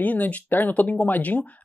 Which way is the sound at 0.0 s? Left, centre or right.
Left.